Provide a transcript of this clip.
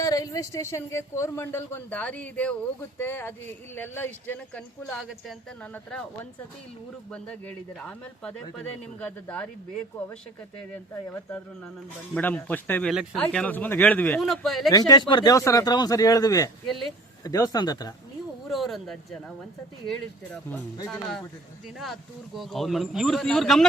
Railway ಸ್ಟೇಷನ್ಗೆ ಕೋರ್ಮಂಡಲ್ಗೆ ಒಂದು ದಾರಿ ಇದೆ, ಹೋಗುತ್ತೆ ಅದು, ಇಲ್ಲೆಲ್ಲ ಇಷ್ಟು ಜನಕ್ಕೆ ಅನುಕೂಲ ಆಗುತ್ತೆ ಅಂತ ನನ್ನ ಹತ್ರ ಒಂದ್ಸತಿ ಇಲ್ಲಿ ಊರಿಗೆ ಬಂದಾಗ ಹೇಳಿದ್ದಾರೆ. ಆಮೇಲೆ ಪದೇ ಪದೇ ನಿಮ್ಗೆ ಅದು ದಾರಿ ಬೇಕು, ಅವಶ್ಯಕತೆ ಇದೆ ಅಂತ ಯಾವತ್ತಾದ್ರೂ ನಾನು ಬಂದು Madam, first time election canvass ಬಂದಾಗ ಹೇಳಿದ್ವಿ. ಹೂನಪ್ಪ, election. Venkateshwara ದೇವಸ್ಥಾನ ಹತ್ರ ಒಂದ್ಸರಿ ಹೇಳಿದ್ವಿ. ಎಲ್ಲಿ? ದೇವಸ್ಥಾನದ ಹತ್ರ. ನೀವು ಊರವ್ರೊಂದ್ 10 ಜನ ಒಂದ್ಸತಿ ಹೇಳಿರ್ತೀರಪ್ಪ, ನಾನು ದಿನ 10 ಊರ್ಗ್ ಹೋಗೋ. ಹೌದು ಮೇಡಮ್, ಇವ್ರ ಗಮನ.